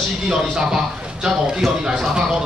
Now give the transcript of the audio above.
四支予你300，这五支予你来300块。